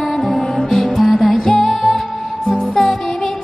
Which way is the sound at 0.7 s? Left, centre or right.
Centre.